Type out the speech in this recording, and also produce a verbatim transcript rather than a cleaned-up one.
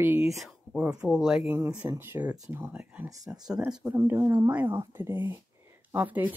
Or full leggings and shirts and all that kind of stuff. So that's what I'm doing on my off today. Off day.